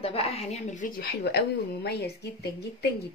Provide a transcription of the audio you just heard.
ده بقى هنعمل فيديو حلو قوي ومميز جدا جدا جدا.